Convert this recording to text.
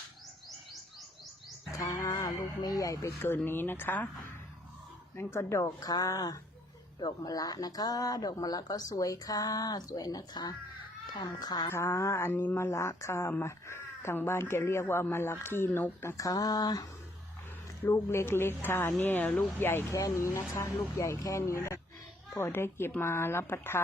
ค่ะ ลูกไม่ใหญ่ไปเกินนี้นะคะ นั่นก็ดอกค่ะ ดอกมะละนะคะ ดอกมะละก็สวยค่ะ สวยนะคะ ทำค่ะค่ะ อันนี้มะละค่ะมาทางบ้านจะเรียกว่ามะละขี้นกนะคะ ลูกเล็กๆค่ะเนี่ย ลูกใหญ่แค่นี้นะคะ ลูกใหญ่แค่นี้นะ พอได้เก็บมารับประทาน